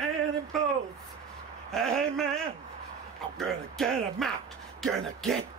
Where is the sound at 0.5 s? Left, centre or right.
Centre.